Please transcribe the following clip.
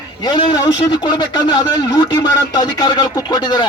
ಏನಾದ್ರೂ ಔಷಧಿ ಕೊಡ್ಬೇಕಂದ್ರೆ ಅದರಲ್ಲಿ ಲೂಟಿ ಮಾಡೋಂಥ ಅಧಿಕಾರಿಗಳು ಕೂತ್ಕೊಂಡಿದ್ದಾರೆ.